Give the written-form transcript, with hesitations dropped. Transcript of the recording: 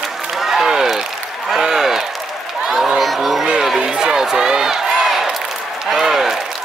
嘿，嘿，永恒不灭林孝程，嘿。